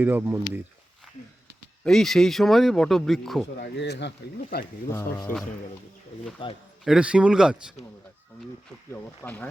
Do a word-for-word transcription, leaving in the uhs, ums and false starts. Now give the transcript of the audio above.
ভৈরব মন্দির, এই সেই সময়ই বটবৃক্ষ। আগে হ্যাঁ, এগুলো তাই, এগুলো সব সেই সময় এগুলো তাই। এটা শিমুল গাছ। কি অবস্থা।